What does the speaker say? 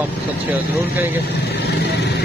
आप पसंद शेयर ज़रूर करेंगे।